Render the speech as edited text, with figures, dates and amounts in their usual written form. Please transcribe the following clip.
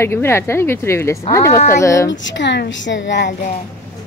Her gün birer tane götürebilirsin. Hadi bakalım. Yeni çıkarmışlar herhalde.